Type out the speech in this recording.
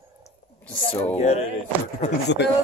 So. Get it, it's your turn.